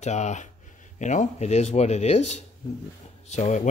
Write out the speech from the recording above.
you know, it is what it is. So it